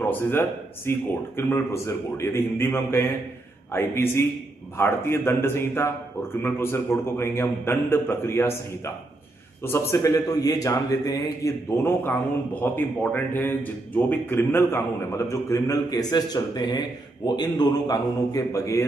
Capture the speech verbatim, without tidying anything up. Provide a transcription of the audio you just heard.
Procedure C Code, Criminal Procedure Code. यदि हिंदी में हम कहें I P C भारतीय दंड संहिता और criminal procedure code को कहेंगे हम दंड प्रक्रिया संहिता। तो सबसे पहले तो ये जान लेते हैं कि ये दोनों कानून बहुत ही इंपॉर्टेंट है। जो भी क्रिमिनल कानून है, मतलब जो क्रिमिनल केसेस चलते हैं, वो इन दोनों कानूनों के बगैर।